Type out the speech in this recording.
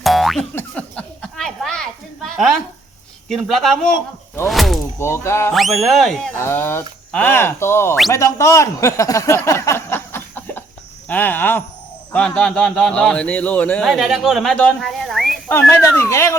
ไอ้บ้าขึ้นบ้า ฮะกินปลากามุก โอ้โปกา เอาไปเลย ต้น ไม่ต้องต้น เอาต้อนต้อนต้อนต้อนต้อน เอาไอ้นี่โลนึง ไม่ได้ดักโลหรือไม่ต้น มาเดี๋ยวเรา เออไม่ได้ดิแกง.